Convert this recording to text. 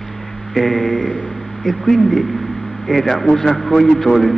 E quindi era un raccoglitore.